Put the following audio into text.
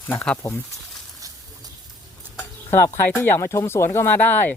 นะครับผม สำหรับใครที่อยากมาชมสวนก็มาได้